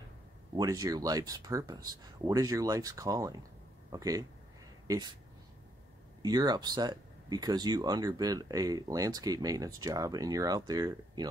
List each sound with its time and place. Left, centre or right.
0.6 s speech: centre
6.2 s speech: centre